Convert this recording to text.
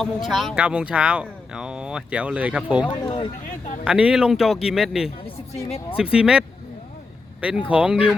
9 โมงเช้า 9 โมงเช้าอ๋อแจ๋วเลยครับผม อันนี้ลงจอกี่เมตรนี่ อันนี้14 เมตร 14 เมตร เป็นของ New